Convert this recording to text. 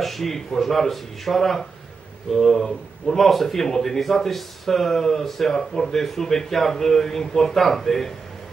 Și Coșnaru Sighișoara urmau să fie modernizate și să se acorde sume chiar importante.